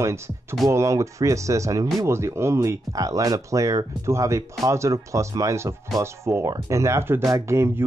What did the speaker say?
Points to go along with 3 assists, and he was the only Atlanta player to have a positive plus minus of +4. And after that game,